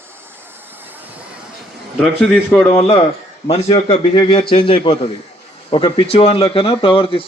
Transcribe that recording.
Drugs తీసుకోవడం వల్ల మనిషి యొక్క బిహేవియర్ చేంజ్ అయిపోతుంది, ఒక పిచ్చివాని లెక్కన ప్రవర్తిస్తుంది.